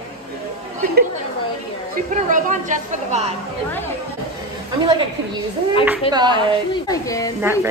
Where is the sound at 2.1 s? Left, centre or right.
Right.